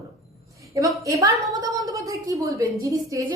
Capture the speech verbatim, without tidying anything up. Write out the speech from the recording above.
এবং এবার মমতা বন্দ্যোপাধ্যায় কি বলবেন, যিনি স্টেজে